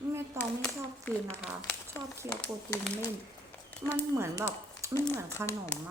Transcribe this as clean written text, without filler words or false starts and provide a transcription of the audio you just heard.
แม่ตองไม่ชอบกินนะคะ ชอบเคี้ยวโปรตีนเล่น มันเหมือนแบบมันเหมือนขนม